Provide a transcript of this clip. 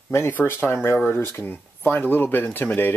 Many first-time railroaders can find a little bit intimidating.